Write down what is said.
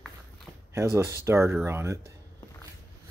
Has a starter on it.